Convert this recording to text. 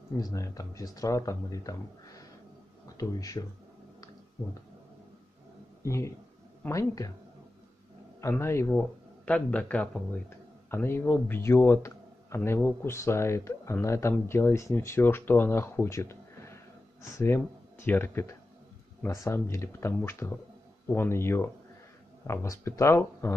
Не знаю, там сестра там или там кто еще. Вот. И Манька, она его так докапывает, она его бьет, она его кусает, она там делает с ним все, что она хочет. Сэм терпит, на самом деле, потому что он ее воспитал.